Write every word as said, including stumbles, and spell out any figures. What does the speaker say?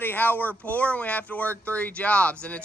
How we're poor and we have to work three jobs, and it's